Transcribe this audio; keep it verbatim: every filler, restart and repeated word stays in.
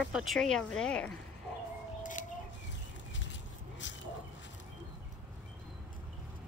Purple tree over there.